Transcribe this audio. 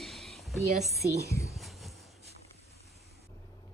Y así.